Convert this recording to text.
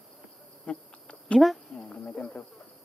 Iba.